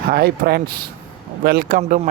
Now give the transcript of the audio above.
Hi friends, welcome to.